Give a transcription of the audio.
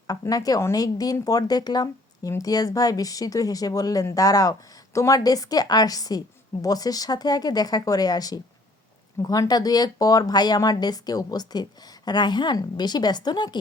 আপনাকে অনেক দিন পর দেখলাম। ইমতিয়াজ ভাই বিস্মিত হেসে বললেন, দাঁড়াও, তোমার ডেস্কে আসছি, বসের সাথে আগে দেখা করে আসি। ঘন্টা দুয়েক পর ভাই আমার ডেস্কে উপস্থিত। রায়হান, বেশি ব্যস্ত নাকি?